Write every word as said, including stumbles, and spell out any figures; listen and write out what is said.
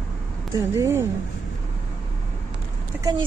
Attendez. Так они.